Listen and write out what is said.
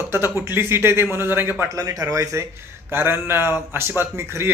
फक्त आता कुठली सीट आहे ते मनोज जरांगे पाटलांनी ठरवायचं आहे, कारण अशी बातमी खरी.